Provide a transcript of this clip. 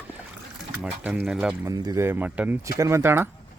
Mutton ಎಲ್ಲ ಬಂದಿದೆ. Mutton, chicken ಬಂತ ಅಣ್ಣ?